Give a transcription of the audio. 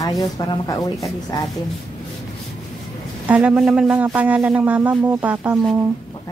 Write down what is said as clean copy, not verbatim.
Ayos para makauwi ka di sa atin. Alam mo naman mga pangalan ng mama mo, papa mo.